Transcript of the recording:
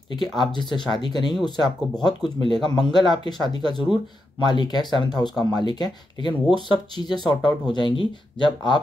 देखिए, आप जिससे शादी करेंगे उससे आपको बहुत कुछ मिलेगा। मंगल आपके शादी का ज़रूर मालिक है, सेवन्थ हाउस का मालिक है, लेकिन वो सब चीज़ें सॉर्ट आउट हो जाएंगी जब आप।